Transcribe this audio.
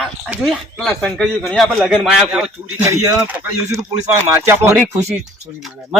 આ જોયા પેલા શંકરજી ઘણી આપણે લગન માં આયા, ચોરી કરી પકડી જશું તો પોલીસ વાળા મારશે આપણો. થોડી ખુશી થોડી મળે.